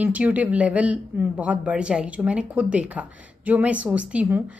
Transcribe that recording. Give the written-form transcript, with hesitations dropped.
Intuitive level बहुत बढ़ जाएगी, जो मैंने खुद देखा, जो मैं सोचती हूँ।